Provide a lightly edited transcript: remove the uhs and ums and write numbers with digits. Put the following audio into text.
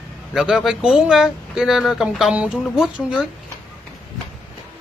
Rồi cái cuốn á, cái nó cong cong xuống, nó vút xuống dưới.